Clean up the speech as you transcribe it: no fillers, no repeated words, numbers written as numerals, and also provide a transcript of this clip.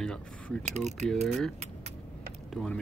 I got Fruitopia there. Don't want to